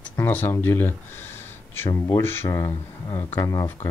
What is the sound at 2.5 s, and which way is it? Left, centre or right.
Speech, left.